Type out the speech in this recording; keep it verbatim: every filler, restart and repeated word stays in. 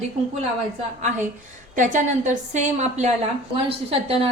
कुंकू लावायचा आहे. त्याच्यानंतर सेम आपल्याला भगवान श्री सत्यनारायण.